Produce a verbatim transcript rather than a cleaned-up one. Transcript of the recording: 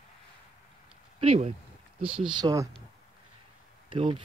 But anyway, this is uh, the old